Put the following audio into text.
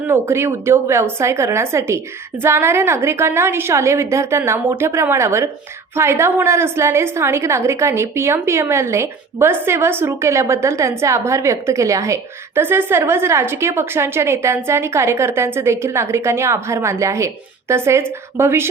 नोकरी, उद्योग, व्यवसाय करण्यासाठी जाणाऱ्या नागरिकांना आणि शालेय विद्यार्थ्यांना मोठ्या प्रमाणावर फायदा होणार असल्याने स्थानिक नागरिकांनी PMPMLने बस सेवा सुरू केल्याबद्दल त्यांचे आभार व्यक्त केले आहे. तसेच सर्वच राजकीय पक्षांच्या नेत्यांचे आणि कार्यकर्त्यांचे देखील नागरिकांनी आभार मानले आहे. तसेच भविष्य.